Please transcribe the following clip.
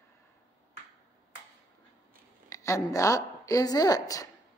And that is it.